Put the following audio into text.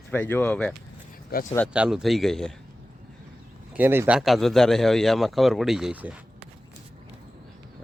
ભાઈ જો હવે કસરત ચાલુ થઈ ગઈ છે. કેની તાકાત વધારે છે હવે આમાં ખબર પડી જાય છે.